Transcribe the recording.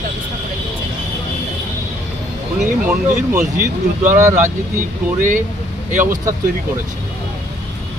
ব্যবস্থা করে দিচ্ছেন। উনি মন্দির, মসজিদ, গুরুদ্বারা রাজনীতি করে এই অবস্থা তৈরি করেছেন।